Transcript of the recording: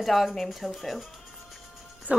A dog named Tofu. So.